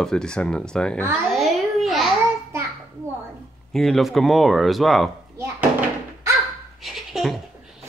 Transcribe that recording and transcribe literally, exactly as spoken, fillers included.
Love the Descendants, don't you? Oh yeah. I love that one. You love Gamora as well? Yeah. Ah.